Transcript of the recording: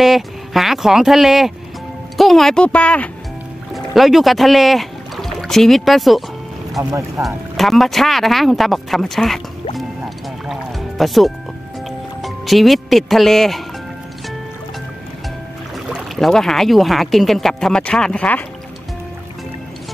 หาของทะเล กุ้งหอยปูปลา เราอยู่กับทะเล ชีวิตประสุ ธรรมชาติ ธรรมชาตินะคะคุณตาบอกธรรมชาติ ประสุ ชีวิตติดทะเล เราก็หาอยู่หากินกันกับธรรมชาตินะคะ